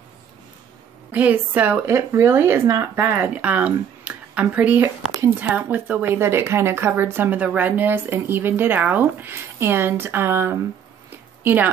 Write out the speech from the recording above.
Okay, so it really is not bad. I'm pretty content with the way that it kind of covered some of the redness and evened it out. And, you know,